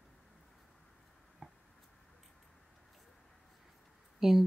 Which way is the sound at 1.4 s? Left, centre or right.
Centre.